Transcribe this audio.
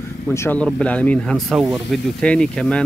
وان شاء الله رب العالمين هنصور فيديو تاني كمان.